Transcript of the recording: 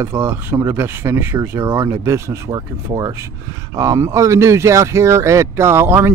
Some of the best finishers there are in the business working for us. Other news out here at Armin.